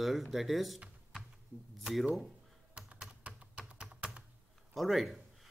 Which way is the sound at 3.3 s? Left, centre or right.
Right.